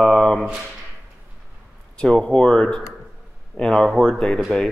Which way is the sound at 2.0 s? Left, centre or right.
Centre.